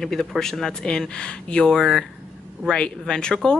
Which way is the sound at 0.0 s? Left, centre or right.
Centre.